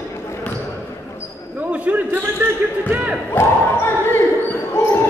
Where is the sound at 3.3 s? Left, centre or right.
Left.